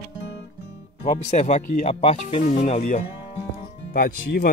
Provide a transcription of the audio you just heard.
Vou observar que a parte feminina ali, ó, tá ativa,